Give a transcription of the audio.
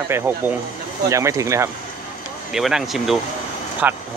ตั้งแต่6 โมงยังไม่ถึงเลยครับ เดี๋ยวไปนั่งชิมดู ผัด